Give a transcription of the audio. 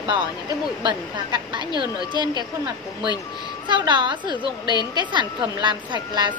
Bỏ những cái bụi bẩn và cặn bã nhờn ở trên cái khuôn mặt của mình. Sau đó sử dụng đến cái sản phẩm làm sạch là.